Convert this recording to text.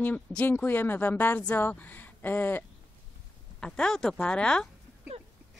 Dziękujemy Wam bardzo. A ta oto para.